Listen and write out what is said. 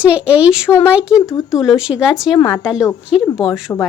এই সময় কিন্তু তুলসী গাছে মাতা লক্ষ্মীর বসবাস।